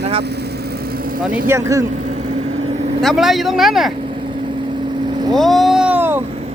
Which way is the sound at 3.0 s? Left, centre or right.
Centre.